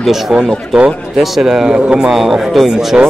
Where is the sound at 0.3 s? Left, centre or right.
Centre.